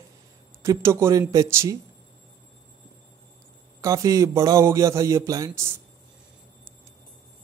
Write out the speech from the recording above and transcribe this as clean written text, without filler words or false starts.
क्रिप्टोकोरिन पेच्ची, काफ़ी बड़ा हो गया था ये प्लांट्स।